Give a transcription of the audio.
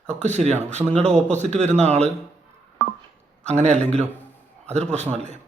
അതൊക്കെ ശരിയാണ്. പക്ഷെ നിങ്ങളുടെ ഓപ്പോസിറ്റ് വരുന്ന ആൾ അങ്ങനെയല്ലെങ്കിലോ അതൊരു പ്രശ്നമല്ലേ?